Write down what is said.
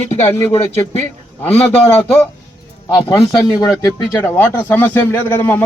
నీట్గా అన్నీ కూడా చెప్పి అన్న ద్వారాతో ఆ ఫండ్స్ అన్నీ కూడా తెప్పించాడు. వాటర్ సమస్య ఏం లేదు కదా మా.